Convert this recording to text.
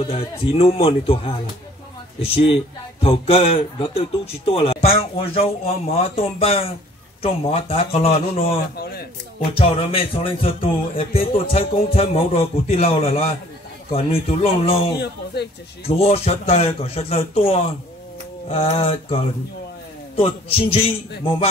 Tas txiv hnub muaj nws tus has lawm, tiam sis thaum kawg Doctor Tub tsis tuaj lawm. Paab ua zaub ua mov tuaj npaaj rooj mov tav qhov los hnub no. Ua tsaug rau mej txhua leej txhua tug es peb tuaj txhawb koob txhawb hmoov rau kuv tij laug lawm los kom nws tus looj loog dluav sawv tawg kom sawv dlawg tuaj, kom tuaj sib ntsib moog vaj.